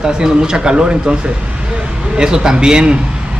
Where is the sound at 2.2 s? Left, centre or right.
Centre.